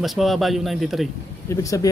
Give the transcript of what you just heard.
Mas mababa yung 93. Ibig sabihin,